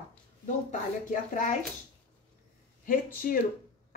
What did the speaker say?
Dou um talho aqui atrás, retiro.